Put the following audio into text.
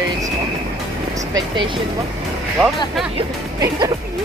Experience mo? Expectation mo? Wow, interview. Interview.